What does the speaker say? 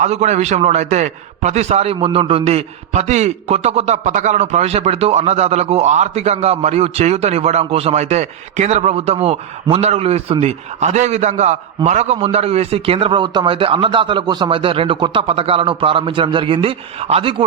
ఆదుకునే విషయంలోనైతే ప్రతిసారి ముందుంటుంది. ప్రతి కొత్త కొత్త పథకాలను ప్రవేశపెడుతూ అన్నదాతలకు ఆర్థికంగా మరియు చేయూతనివ్వడం కోసం అయితే కేంద్ర ప్రభుత్వము ముందడుగులు వేస్తుంది. అదేవిధంగా మరొక ముందడుగు వేసి కేంద్ర ప్రభుత్వం అయితే అన్నదాతల కోసం అయితే రెండు కొత్త పథకాలను ప్రారంభించడం జరిగింది. అది కూడా.